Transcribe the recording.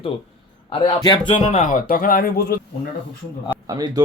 তো আরে গ্যাপ যেন না হয়, তখন আমি বুঝবো। ওড়নাটা খুব সুন্দর। আমি।